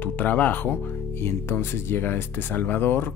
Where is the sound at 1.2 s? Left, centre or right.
Left.